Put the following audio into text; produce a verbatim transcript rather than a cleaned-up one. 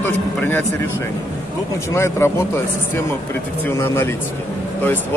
Точку принятия решений. Тут начинает работа системы предиктивной аналитики. То есть